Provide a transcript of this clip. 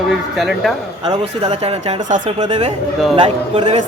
চ্যানেলটা। আর অবশ্যই দাদা চ্যানেলটা সাবস্ক্রাইব করে দেবে, লাইক করে দেবে।